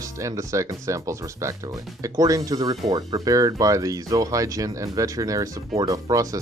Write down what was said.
And the second samples respectively. According to the report prepared by the Zoohygiene and Veterinary Support of Process